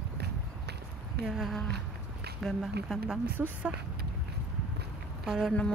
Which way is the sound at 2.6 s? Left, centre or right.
Centre.